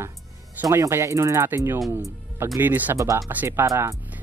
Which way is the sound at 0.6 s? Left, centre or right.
Right.